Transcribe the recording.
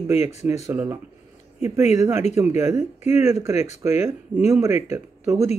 By எக்ஸ்னே சொல்லலாம். இப்போ இதுதான் அடிக்க முடியாது. கீழே இருக்கிற X square numerator தொகுதி.